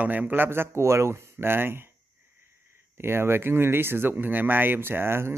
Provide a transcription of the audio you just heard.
Này em có lắp rắc cua luôn. Đấy. Thì về cái nguyên lý sử dụng thì ngày mai em sẽ hướng.